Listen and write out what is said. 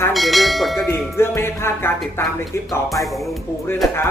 อย่าลืมกดกระดิ่งเพื่อไม่ให้พลาดการติดตามในคลิปต่อไปของลุงภูด้วยนะครับ